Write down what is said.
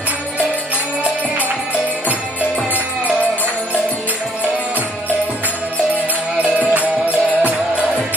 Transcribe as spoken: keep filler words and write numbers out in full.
Krishna, Hare Hare, Hare Rama, Hare Rama, Rama Rama, Hare Hare.